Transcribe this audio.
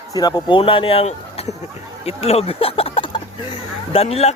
Sinapupuna niyang itlog. Danlak.